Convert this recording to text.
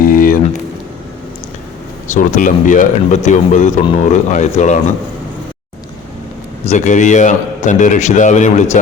സൂറത്തുൽ അംബിയ 89, 90 ആയത്തുകളാണ്. സക്കരിയ തന്റെ രക്ഷിതാവിനെ വിളിച്ച.